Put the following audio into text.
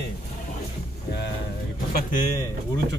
야, 여기 바깥에 오른쪽.